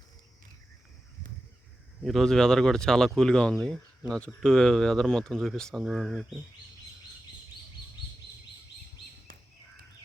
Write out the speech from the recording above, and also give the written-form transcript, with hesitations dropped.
ఈరోజు వెదర్ కూడా చాలా కూల్గా ఉంది. నా చుట్టూ వెదర్ మొత్తం చూపిస్తాను చూడండి మీకు.